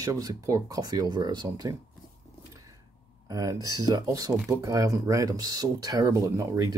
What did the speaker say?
She obviously poured coffee over it or something. And this is also a book I haven't read. I'm so terrible at not reading.